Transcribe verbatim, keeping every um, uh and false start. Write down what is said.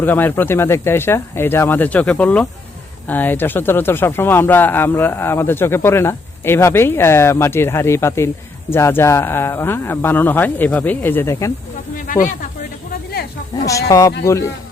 দুর্গা মায়ের প্রতিমা দেখতে এসে এটা আমাদের চোখে পড়লো। আহ, এটা সচরাচর সবসময় আমরা আমরা আমাদের চোখে পড়ে না। এইভাবেই আহ, মাটির হাঁড়ি পাতিল যা যা আহ, হ্যাঁ বানানো হয় এইভাবেই। এই যে দেখেন, সবগুলি।